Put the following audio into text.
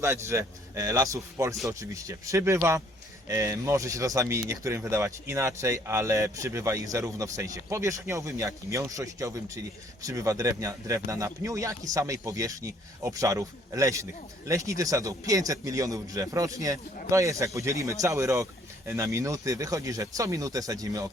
Dodać, że lasów w Polsce oczywiście przybywa. Może się czasami niektórym wydawać inaczej, ale przybywa ich zarówno w sensie powierzchniowym, jak i miąższościowym, czyli przybywa drewna na pniu, jak i samej powierzchni obszarów leśnych. Leśnicy sadzą 500 milionów drzew rocznie. To jest, jak podzielimy cały rok na minuty, wychodzi, że co minutę sadzimy.